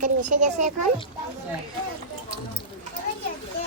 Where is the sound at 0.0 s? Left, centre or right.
Right.